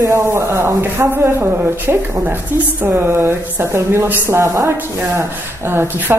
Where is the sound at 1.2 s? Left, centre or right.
Right.